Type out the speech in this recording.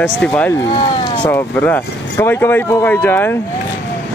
Festival. Sobra. Kaway-kaway po kayo dyan.